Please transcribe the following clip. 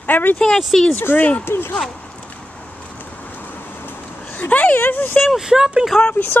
Everything I see is green. Shopping cart. Hey, that's the same shopping cart we saw.